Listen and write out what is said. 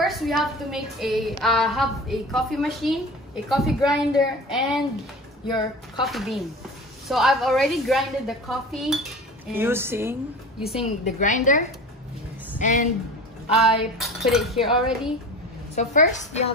First, we have to make a coffee machine, a coffee grinder, and your coffee bean. So I've already grinded the coffee using the grinder, yes. And I put it here already. So first, you have